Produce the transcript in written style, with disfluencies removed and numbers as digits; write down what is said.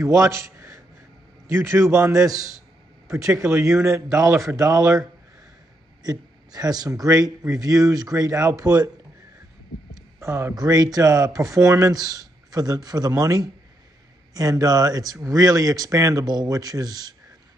You watch YouTube on this particular unit, dollar for dollar, it has some great reviews, great output, great performance for the money, and it's really expandable, which is